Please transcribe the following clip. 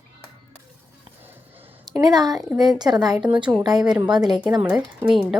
ഇനി ഇത് ചെറുതായിട്ടൊന്ന് ചൂടായി വരുമ്പോൾ അതിലേക്ക് നമ്മൾ വീണ്ടും